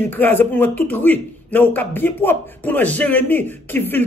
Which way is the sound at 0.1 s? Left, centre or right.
Centre.